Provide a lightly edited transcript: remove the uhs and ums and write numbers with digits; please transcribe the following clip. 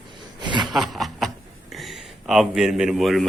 Aferin benim oğlum.